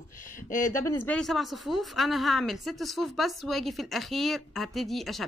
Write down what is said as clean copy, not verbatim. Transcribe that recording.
ده بالنسبة لي 7 صفوف، أنا هعمل 6 صفوف بس، واجي في الأخير هبتدي اشبك.